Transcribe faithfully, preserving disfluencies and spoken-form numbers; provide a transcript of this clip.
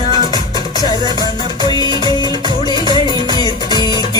ശരവണ പൊയ്കയിൽ കുളി കഴിഞ്ഞെത്തി.